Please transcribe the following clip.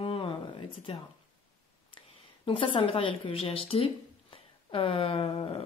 etc. Donc ça, c'est un matériel que j'ai acheté.